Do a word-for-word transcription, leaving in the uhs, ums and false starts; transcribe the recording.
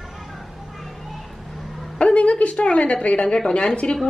അത് നിങ്ങൾക്ക് ഇഷ്ടമുള്ളതിന്റെ അത്ര ഇടാം കേട്ടോ. ഞാൻ ഇച്ചിരി.